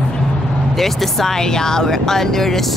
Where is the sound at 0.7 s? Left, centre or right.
Centre.